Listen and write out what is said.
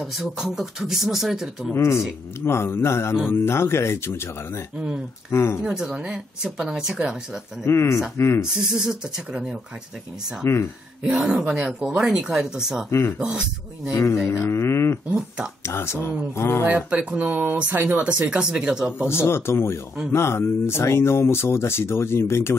やっぱすごい感覚研ぎ澄まされてると思う、私。うん。まあ、長くやれば一も違うからね。うん。昨日ちょっとね、しょっぱながチャクラの人だったんだけどさ、スススッとチャクラの絵を描いた時にさ、いや、なんかね、こう、我に返るとさ、あ、すごいね、みたいな、思った。ああ、そう。うん、これはやっぱりこの才能を私は生かすべきだとやっぱ思う。そうだと思うよ。まあ、才能もそうだし、同時に勉強も。